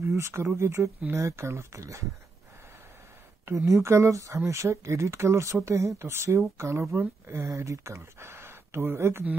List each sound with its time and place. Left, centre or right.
0.0 s speech: right
3.4 s speech: right